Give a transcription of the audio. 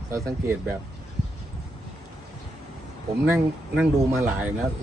เราสังเกตแบบ ผมนั่งดูมาหลายนะ